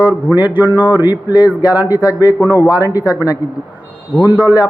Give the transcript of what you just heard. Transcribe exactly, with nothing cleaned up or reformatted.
ঘুণের জন্য replace guarantee থাকবে, কোনো ওয়ারেন্টি থাকবে না কিন্তু। ঘুণ ধরলে।